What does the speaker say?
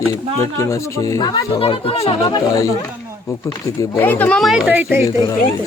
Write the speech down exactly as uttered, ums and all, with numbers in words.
ভেটকি মাছ খেয়ে সাবার করছিল, তাই পুকুর থেকে বড় ভেটকি মাছ তুলে ধরা হয়েছে।